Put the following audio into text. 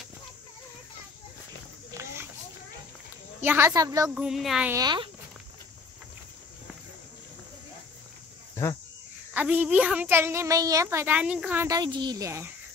यहाँ सब लोग घूमने आए हैं। हाँ। अभी भी हम चलने में ही है, पता नहीं कहाँ तक झील है।